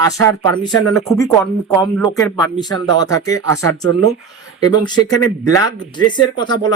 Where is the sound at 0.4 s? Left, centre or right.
Centre.